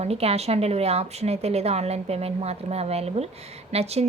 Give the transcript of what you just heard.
Cash on delivery option అయితే లేదా, online payment మాత్రమే అవైలబుల్. నచ్చింది.